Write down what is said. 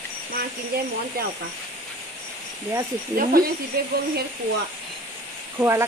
มากินยายหมอนเจ้ากะ เดี๋ยวสิกิน เดี๋ยวข้อยยังสิไปเบิ่งเห็ดขั่ว ขั่วละ